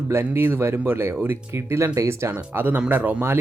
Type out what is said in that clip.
Blend ചെയ്ത് വരുമ്പോഴേ ഒരു കിടിലൻ ടേസ്റ്റാണ്. അത് നമ്മുടെ റുമാലി